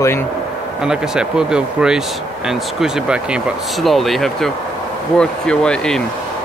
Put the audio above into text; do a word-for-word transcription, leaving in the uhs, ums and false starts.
In, and like I said, put a bit of grease and squeeze it back in, but slowly. You have to work your way in.